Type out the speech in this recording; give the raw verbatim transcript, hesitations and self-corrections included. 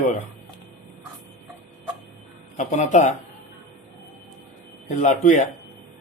बघा, आपण आता हे लाटूया.